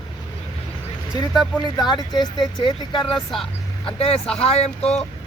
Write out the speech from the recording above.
చిరుతపులి దాడి చేస్తే చేతికర్ర అంటే సహాయంతో.